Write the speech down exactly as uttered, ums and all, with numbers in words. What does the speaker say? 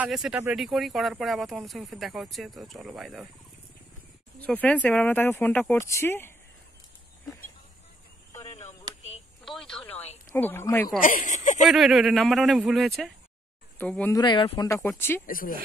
আগে set up ready করি, করার পরে আবার তোমাদের সঙ্গে ফের দেখা হচ্ছে। তো চলো, বাই দাও। সো ফ্রেন্ডস, এবার আমরা তাকে ফোনটা করছি। ও বাবা, মাই god, wait wait wait, নাম্বারটা অনেক ভুল হয়েছে। তো বন্ধুরা, এবার ফোনটা করছি।